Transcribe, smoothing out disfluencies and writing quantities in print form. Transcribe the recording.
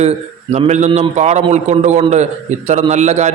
നമ്മിൽ നിന്നും പാഠം ഉൾക്കൊണ്ടുകൊണ്ട് ഇത്തരം നല്ല കാര്യം.